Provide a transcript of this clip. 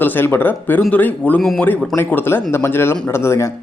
செயல்படுற பெருந்துறை ஒழுங்குமுறை விற்பனை கூடத்தில் இந்த மஞ்சள் ஏலம் நடந்ததுங்க.